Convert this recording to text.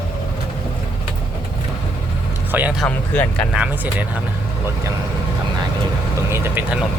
เขายังทำเขื่อนกันน้ำไม่เสร็จเลยนะครับนะรถยังทำงานกันอยู่นะตรงนี้จะเป็นถนน